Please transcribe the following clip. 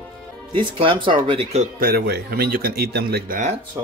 These clams are already cooked, by the way. I mean, you can eat them like that. So.